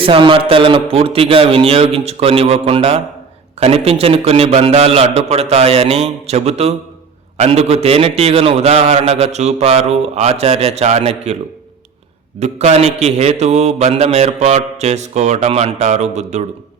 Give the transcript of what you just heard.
సామర్థ్యాలను పూర్తిగా వినియోగించుకోనివ్వకుండా కనిపించని కొన్ని బంధాలు అడ్డుపడతాయని చెబుతూ అందుకు తేనెటీగను ఉదాహరణగా చూపారు ఆచార్య చాణక్యులు. దుఃఖానికి హేతువు బంధం ఏర్పాటు చేసుకోవటం అంటారు బుద్ధుడు.